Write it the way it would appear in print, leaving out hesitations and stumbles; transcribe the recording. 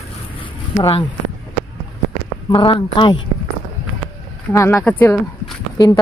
Merangkai. Anak-anak kecil pintar.